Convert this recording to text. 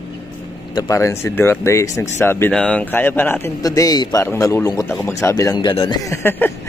Ito pa rin si Durat Days nagsasabi ng kaya pa natin today. Parang nalulungkot ako magsabi ng gano'n.